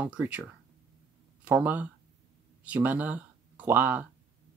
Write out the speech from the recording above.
Creature. Forma humana qua.